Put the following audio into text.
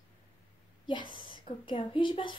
Yes, good girl. Who's your best